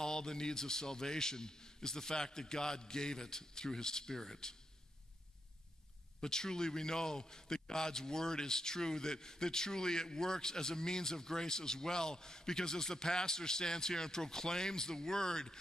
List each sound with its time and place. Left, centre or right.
0.0 s a man's voice: centre
6.2 s a man's voice: centre